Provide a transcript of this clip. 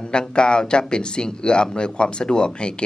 ດັ່ງກ່າວຈະເປັນສິ່ງເອື້ອອຳນວຍຄວາມສະດວກໃຫ້ແກ